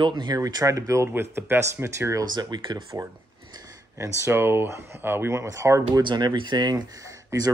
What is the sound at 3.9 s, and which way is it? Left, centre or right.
Speech, right.